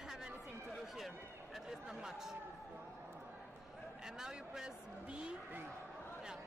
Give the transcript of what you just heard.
Have anything to do here, at least not much. And now you press B. B. Yeah.